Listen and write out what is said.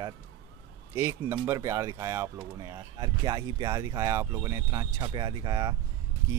यार एक नंबर प्यार दिखाया आप लोगों ने यार, क्या ही प्यार दिखाया आप लोगों ने, इतना अच्छा प्यार दिखाया कि।